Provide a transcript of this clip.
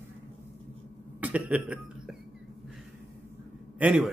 Anyway.